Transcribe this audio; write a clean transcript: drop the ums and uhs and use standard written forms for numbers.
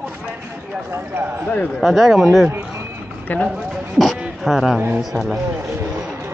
आ जाएगा मंदिर? चलो। हरामी साला।